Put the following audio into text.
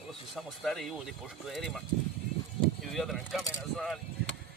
Ovo su samo stari ljudi po škverima i u Jadran kamena znali.